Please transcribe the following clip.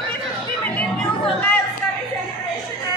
50 million views हो गए, उसका भी सेलिब्रेशन है।